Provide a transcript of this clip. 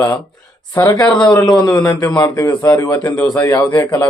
ಸರ್ಕಾರದವರಲ್ಲೂ ಒಂದು ವಿನಂತಿ ಮಾಡ್ತೀವಿ ಸರ್, ಇವತ್ತಿನ ದಿವಸ ಯಾವುದೇ ಕಲಾ.